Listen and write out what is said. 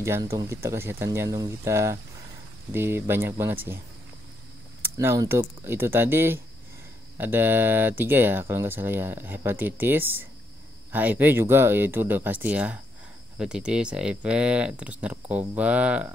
Jantung kita, kesehatan jantung kita, di banyak banget sih. Nah, untuk itu tadi ada tiga ya kalau nggak salah ya, hepatitis, HIV juga ya, itu udah pasti ya, hepatitis, HIV, terus narkoba.